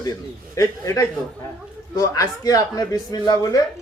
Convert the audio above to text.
দিন, এটাই তো। তো আজকে আপনি বিসমিল্লাহ বলে।